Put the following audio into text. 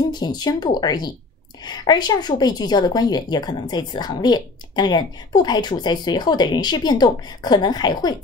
今天宣布而已。而上述被聚焦的官员也可能在此行列。当然，不排除在随后的人事变动，可能还会。